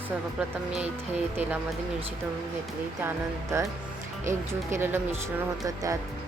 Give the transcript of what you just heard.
सर्वप्रथम मी इथे तेलामध्ये मिरची तळून घेतली. त्यानंतर एकजीव केलेलं मिश्रण होतं त्यात.